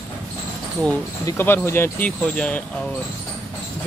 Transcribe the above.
वो रिकवर हो जाएं, ठीक हो जाएं। और।